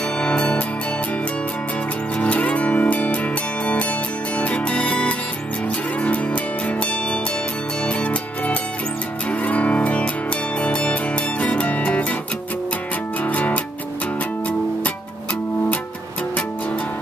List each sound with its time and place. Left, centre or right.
0.2 s music: centre
2.1 s music: centre
4.4 s music: centre
13.2 s music: centre